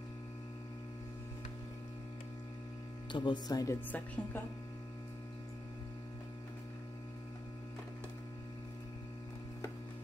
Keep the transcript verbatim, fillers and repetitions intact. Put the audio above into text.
Double-sided suction cup.